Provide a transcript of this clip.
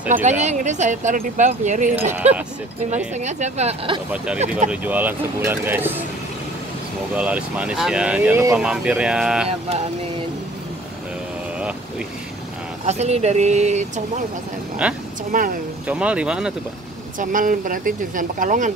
Makanya yang ini saya taruh di bawah biarin. Ya, sip nih. memang Sengaja, Pak. Bapak Caridi baru jualan sebulan, guys. Semoga laris manis ya. Amin, jangan lupa mampir ya. Ya, Pak, amin. Aduh, wih, asik. Asli dari Comal, Pak, saya, Pak. Hah? Comal. Comal di mana tuh, Pak? Comal berarti jurusan Pekalongan.